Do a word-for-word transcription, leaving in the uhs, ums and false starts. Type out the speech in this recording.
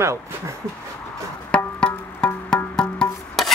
Melt.